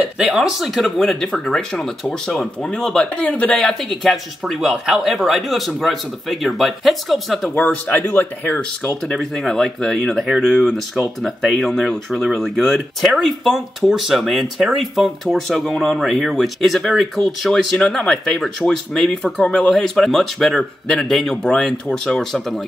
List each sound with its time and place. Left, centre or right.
0.2 s speech: centre
3.5 s speech: centre
7.9 s speech: left
9.1 s speech: centre
19.4 s speech: centre
19.7 s speech: centre